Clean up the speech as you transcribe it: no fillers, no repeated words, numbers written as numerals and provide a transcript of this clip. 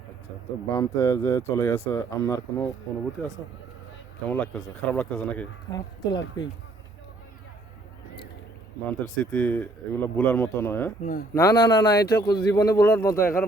আচ্ছা, তো বানতে যে চলে গেছে, আপনার কোনো অনুভূতি আছে? কেমন লাগতেছে? খারাপ লাগতেছে নাকি? খারাপ তো লাগবেই। বান্তের স্মৃতি এগুলো ভুলার মতো নয়, হ্যাঁ? না। না না না না, এটা জীবনে বলার মতো এখন।